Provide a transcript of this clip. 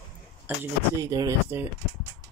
As you can see, there it is there.